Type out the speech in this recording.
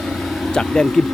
จากแดนกิม